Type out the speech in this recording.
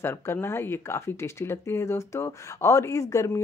सर्व करना है। ये काफ़ी टेस्टी लगती है दोस्तों। और इस गर्मियों।